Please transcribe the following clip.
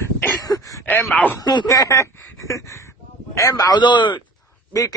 Em bảo không nghe. Em bảo rồi. Bịt.